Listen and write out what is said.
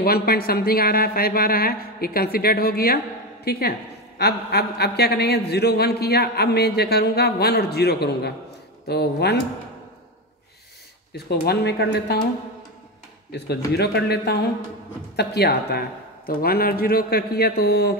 1 point something आ रहा है, 5 आ रहा है, ये कंसिडर्ड हो गया, ठीक है। अब क्या करेंगे, 0 1 किया, अब मैं जो करूँगा 1 और 0 करूँगा, तो 1 इसको 1 में कर लेता हूँ, इसको 0 कर लेता हूँ, तब क्या आता है, तो 1 और 0 का किया तो।